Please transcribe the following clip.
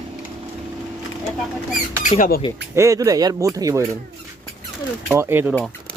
কি খাব সি? এই এইটো দে, ইয়াত বহুত থাকিব এইটো। অঁ, এইটোত। অঁ।